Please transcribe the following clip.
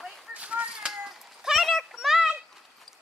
Wait for Carter. Carter, come on.